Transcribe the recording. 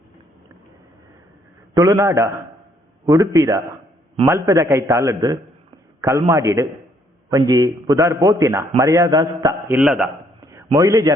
ತುಳುನಾಡ ಉಡುಪಿದ ಮಲ್ಪೆದ ಕೈ ತಾಲದ್ದು ಕಲ್ಮಾಡಿಡ್ ಒಂಜಿ ಪುದಾರ್ ಪೋತಿನ ಮರ್ಯಾದಸ್ತ ಇಲ್ಲದ ಮೊಯ್ಲಿ.